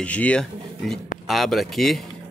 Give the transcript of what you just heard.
Energia, abra aqui.